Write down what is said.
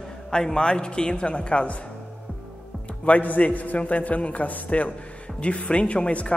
A imagem de quem entra na casa. Vai dizer que você não está entrando num castelo, de frente a uma escada.